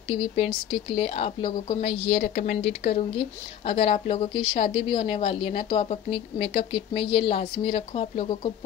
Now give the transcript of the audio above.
TV paint stick ले, आप लोगों को मैं ये रिकमेंडेड करूँगी। अगर आप लोगों की शादी भी होने वाली है ना तो आप अपनी मेकअप किट में ये लाजमी रखो, आप लोगों को।